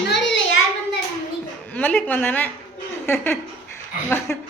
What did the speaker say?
ನೋಡಿಲ್ಲ, ಯಾರು ಬಂದಾರ ಮನೆಗೆ? ಮಲ್ಲಿಕ್ ಬಂದಾನ.